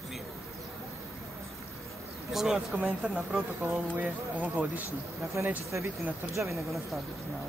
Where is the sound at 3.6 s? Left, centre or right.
Right.